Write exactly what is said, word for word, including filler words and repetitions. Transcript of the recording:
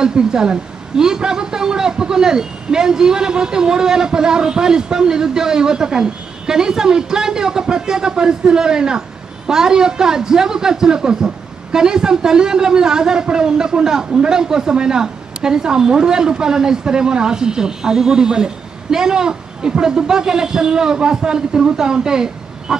కల్పించాలని ఈ ప్రభుత్వం కూడా ఒప్పుకున్నది. మేము జీవన భృతి మూడు వేల పదహారు రూపాయలు ఇస్తాం నిరుద్యోగ యువతకని. కనీసం ఇట్లాంటి ఒక ప్రత్యేక పరిస్థితుల్లోనైనా వారి యొక్క జేబు ఖర్చుల కోసం, కనీసం తల్లిదండ్రుల మీద ఆధారపడి ఉండకుండా ఉండడం కోసమైనా కనీసం ఆ మూడు వేల రూపాయలన్నా ఇస్తారేమో అని ఆశించడం, అది కూడా ఇవ్వలే. నేను ఇప్పుడు దుబ్బాక ఎలక్షన్లో వాస్తవానికి తిరుగుతూ ఉంటే.